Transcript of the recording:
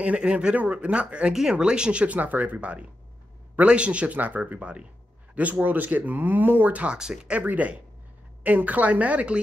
And if it not, again, relationships not for everybody. Relationships not for everybody. This world is getting more toxic every day. And climatically,